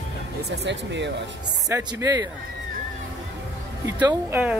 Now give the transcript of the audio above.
Esse é 7,6, eu acho. 7,6? Então,